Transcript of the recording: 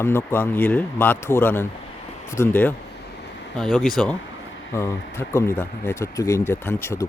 압록강 1 마토라는 부두인데요. 여기서 탈 겁니다. 네, 저쪽에 이제 단초도.